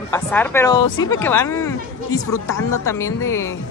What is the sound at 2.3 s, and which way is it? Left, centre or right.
Speech, left.